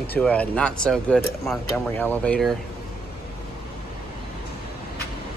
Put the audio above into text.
To a not so good Montgomery elevator.